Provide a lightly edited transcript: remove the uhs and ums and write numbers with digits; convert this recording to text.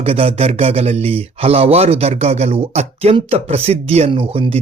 ಭಾಗದ ದರ್ಗಾಗಳಲ್ಲಿ ಹಲವಾರು ದರ್ಗಾಗಳು ಅತ್ಯಂತ ಪ್ರಸಿದ್ಧಿಯನ್ನು ಹೊಂದಿದೆ.